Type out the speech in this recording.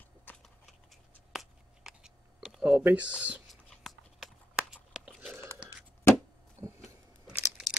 All base.